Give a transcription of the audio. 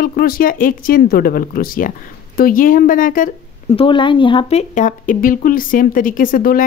Crochet, एक chain, 2 double crochet. तो ये हम बनाकर 2 लाइन यहाँ पे आप बिल्कुल सेम तरीके से 2 लाइन।